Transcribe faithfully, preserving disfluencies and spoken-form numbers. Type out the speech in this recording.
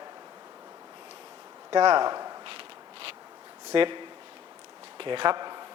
เก้า สิบ โอเคครับ